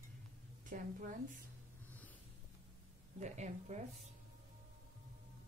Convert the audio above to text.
Temperance, the Empress.